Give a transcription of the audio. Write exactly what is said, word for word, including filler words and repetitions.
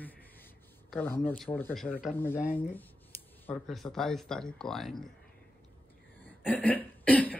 कल हम लोग छोड़ के शेरेटन में जाएंगे और फिर सत्ताईस तारीख को आएंगे।